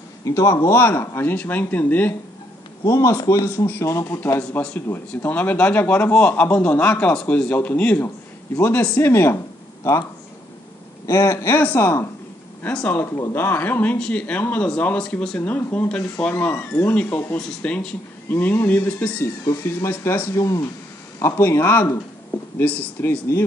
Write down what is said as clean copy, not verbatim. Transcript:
Então agora a gente vai entender como as coisas funcionam por trás dos bastidores. Então, na verdade, agora eu vou abandonar aquelas coisas de alto nível e vou descer mesmo, tá? Essa aula que eu vou dar realmente é uma das aulas que você não encontra de forma única ou consistente em nenhum livro específico. Eu fiz uma espécie de um apanhado desses três livros.